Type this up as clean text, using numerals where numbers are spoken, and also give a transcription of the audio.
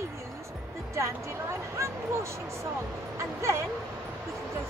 Use the Dandelion Handwashing song, and then we can go